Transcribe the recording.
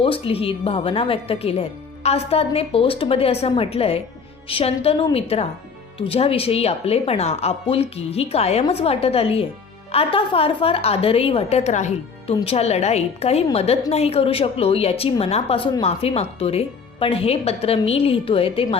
Post लिहित भावना व्यक्त केल्या आहेत. आस्तादने पोस्टमध्ये असं म्हटलंय, शंतनू मित्रा, तुझ्याविषयी आपलेपणा, आपुलकी ही कायमच वाटत आली आहे. आता फार फार आदरही वाटत राहील. तुमच्या लढाईत काही मदत नाही करू शकलो याची मनापासून माफी मागतो रे. पण हे पत्र मी लिहितोय ते.